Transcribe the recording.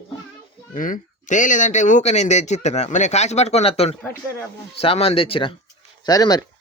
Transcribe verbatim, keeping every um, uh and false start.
ఉమ్, తేలేదంటే ఊక నేను తెచ్చిస్తున్నా మరి. కాసి పట్టుకొని వస్తుండు. పట్టుకోరా. సామాన్ తెచ్చిన. సరే మరి.